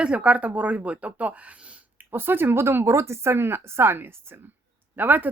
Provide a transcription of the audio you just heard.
Жезлів, карта боротьби. Тобто, по суті, ми будемо боротися самі з цим. Давайте.